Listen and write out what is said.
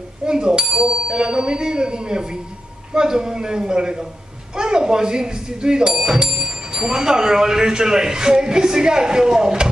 Un tocco è la cameriera di mia figlia, ma tu nun te ne 'ncarricà. Quando poi si' sti due tocchi... Comandate, Eccellenza. Che si cacchio vuole?